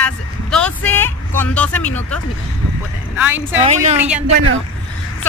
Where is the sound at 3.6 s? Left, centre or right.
Centre.